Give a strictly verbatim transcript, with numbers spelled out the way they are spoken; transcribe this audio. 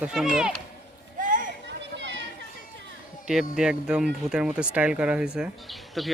সুন্দর টেপ দিয়ে একদম ভূতের মতো স্টাইল করা হয়েছে। তো।